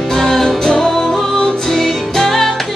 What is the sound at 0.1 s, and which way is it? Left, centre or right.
Music, centre.